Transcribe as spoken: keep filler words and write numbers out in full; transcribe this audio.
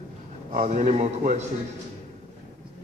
Are there any more questions?